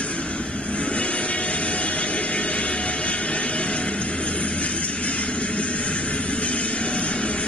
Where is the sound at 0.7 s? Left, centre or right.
Left.